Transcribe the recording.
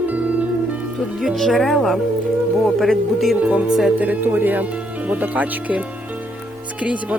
Тут б'ють джерела, бо перед будинком це територія водокачки. Скрізь вода.